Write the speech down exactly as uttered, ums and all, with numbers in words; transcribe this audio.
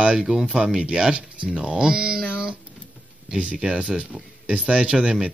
¿Algún familiar? No. No. Ni siquiera su esposo. Está hecho de metal.